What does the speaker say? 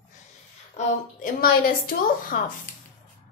M minus 2 half.